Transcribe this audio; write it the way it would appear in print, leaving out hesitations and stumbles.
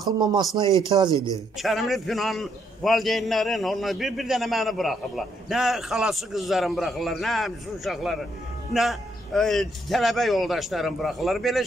Buraxılmamasına etiraz edir. Kərimli Pünhanın valideynlərin onlar bir dənə məni buraxıblar. Nə xalası qızların buraxırlar, nə həmsi uşaqları, nə tələbə yoldaşların buraxırlar. Belə.